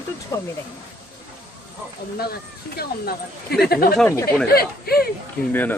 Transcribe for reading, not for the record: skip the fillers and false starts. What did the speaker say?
또 처음이네. 엄마가 친정 엄마가. 근데 동영상을 못 보내잖아. 길면은.